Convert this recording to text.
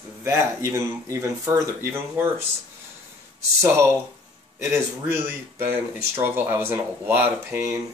That even further, even worse. So it has really been a struggle. I was in a lot of pain.